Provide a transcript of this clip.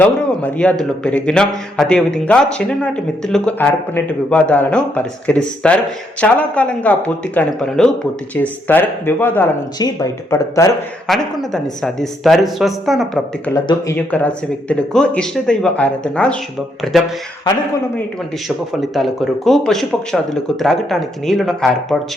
గౌరవ మర్యాదలు పెరిగిన అదేవిధంగా చిన్ననాటి మిత్రులకు ఏర్పడిన వివాదాలను పరిష్కరిస్తారు. చాలా కాలంగా పూర్తి కాని పనులు పూర్తి చేస్తారు. వివాదాల నుంచి బయటపడతారు. అనుకున్న దాన్ని సాధిస్తారు. స్వస్థాన ప్రాప్తి కలదు. ఈ యొక్క రాశి వ్యక్తులకు ఇష్టదైవ ఆరాధన శుభప్రదం. అనుకూలమైనటువంటి శుభ ఫలితాల కొరకు పశుపక్షాదులకు త్రాగటానికి నీళ్లను ఏర్పాటు.